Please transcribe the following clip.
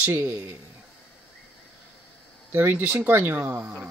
Sí. De 25 años.